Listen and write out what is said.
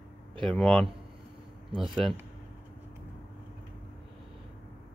Pin 1, nothing.